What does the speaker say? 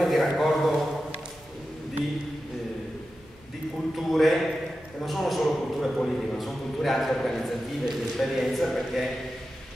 Di raccordo di culture che non sono solo culture politiche, ma sono culture anche organizzative, di esperienza, perché